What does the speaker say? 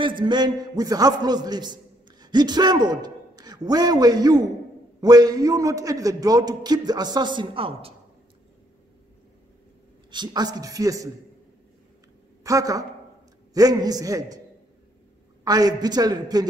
Man with half-closed lips. He trembled. Where were you? Were you not at the door to keep the assassin out? She asked fiercely. Parker hung his head. I have bitterly repented.